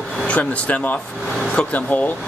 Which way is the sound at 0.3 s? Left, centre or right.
Left.